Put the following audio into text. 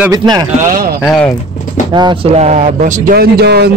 Kabit na. Oo. Ayun. Sila Boss John John.